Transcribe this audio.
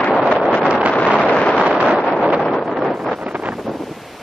(no speech)